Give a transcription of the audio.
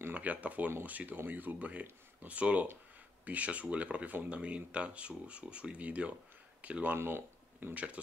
Una piattaforma, un sito come YouTube che non solo piscia sulle proprie fondamenta, sui video che lo hanno in un certo